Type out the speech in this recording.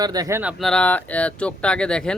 দেখেন আপনারা চোখটা আগে দেখেন।